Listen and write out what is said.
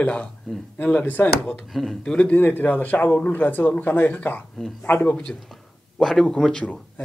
Lahaa in la dhisa ay noqoto dowladda inay tidhaahdo shacab oo dhul raadsada, dhulka annaga ka kaca, maxaa dhiba ku jira? Wax dhibi kuma jiro.